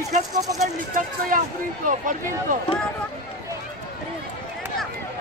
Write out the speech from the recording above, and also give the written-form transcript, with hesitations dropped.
निखत को पकड़, निखत को या आफरीन को, परवीन को।